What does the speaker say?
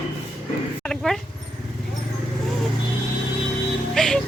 আরেকবার।